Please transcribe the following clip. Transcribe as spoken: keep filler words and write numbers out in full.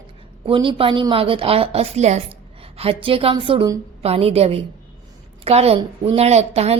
कोणी पाणी मागत असल्यास हातचे काम सोडून पाणी द्यावे, कारण उन्हाळ्यात तहान.